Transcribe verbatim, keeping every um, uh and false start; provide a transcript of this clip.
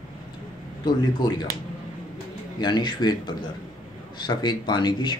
तो लिकोरिया यानी श्वेत प्रदर, सफ़ेद पानी की।